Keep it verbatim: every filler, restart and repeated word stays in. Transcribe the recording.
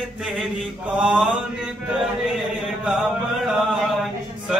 तेरी कौन करेगा बड़ाई।